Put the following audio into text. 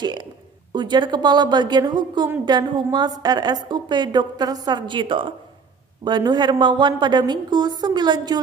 Ujar Kepala Bagian Hukum dan Humas RSUP Dr. Sardjito, Banu Hermawan pada Minggu 9 Juli.